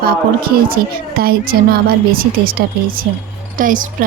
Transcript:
পাঁপড় খেয়েছি, তাই যেন আবার বেশি তেষ্টা পেয়েছে। একটা।